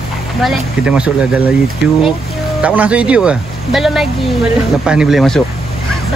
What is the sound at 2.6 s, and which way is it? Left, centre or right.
Speech, centre.